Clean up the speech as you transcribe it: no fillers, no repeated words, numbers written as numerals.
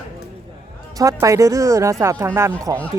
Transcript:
ช็อตไปดื้อๆนะสำหรับทางด้านของที